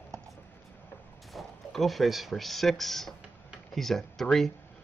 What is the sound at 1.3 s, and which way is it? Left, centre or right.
Speech, centre.